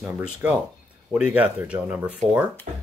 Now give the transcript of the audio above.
Numbers go. What do you got there, Joe? Number 4.